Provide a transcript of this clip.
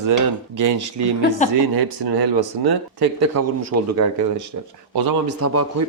Gençliğimizin hepsinin helvasını tek tek kavurmuş olduk arkadaşlar. O zaman biz tabağa koyup